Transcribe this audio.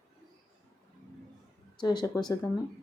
જોઈ શકો છો તમે.